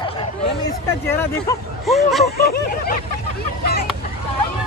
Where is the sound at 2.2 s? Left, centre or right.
Left.